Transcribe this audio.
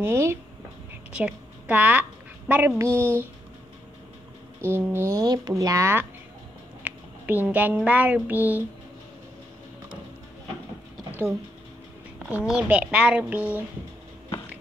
Ini cekak Barbie. Ini pula pinggan Barbie. Itu. Ini beg Barbie.